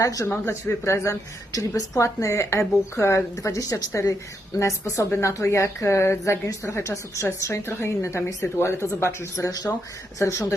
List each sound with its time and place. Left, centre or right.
0.0 s a woman's voice: left
0.4 s speech: left
1.5 s a woman's voice: left
2.0 s a woman's voice: left
4.5 s a woman's voice: left